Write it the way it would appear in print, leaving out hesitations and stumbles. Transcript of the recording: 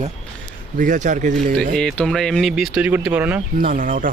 বিঘা 4 KG লেগে যায়। তোমরা এমনি বীজ তৈরি করতে পারো না? না না না, ওটা।